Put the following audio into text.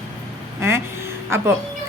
അപ്പോൾ.